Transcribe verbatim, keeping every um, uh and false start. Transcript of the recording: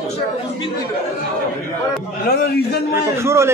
No, no reason.